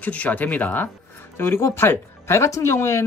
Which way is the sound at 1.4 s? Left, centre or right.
Left.